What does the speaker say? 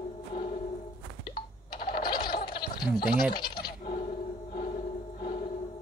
Dang it.